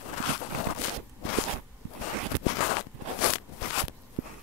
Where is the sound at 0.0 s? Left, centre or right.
Left.